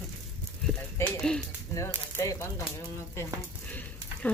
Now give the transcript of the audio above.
Tê nữa là tê bán đồng luôn nó tê.